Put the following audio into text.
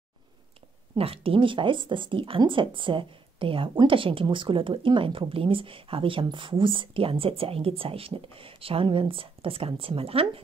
Nachdem ich weiß, dass die Ansätze der Unterschenkelmuskulatur immer ein Problem ist, habe ich am Fuß die Ansätze eingezeichnet. Schauen wir uns das Ganze mal an.